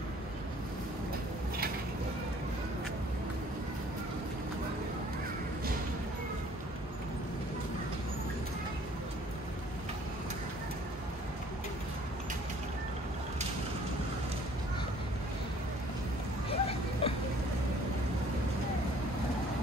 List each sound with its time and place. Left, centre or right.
16.4 s vehicle: centre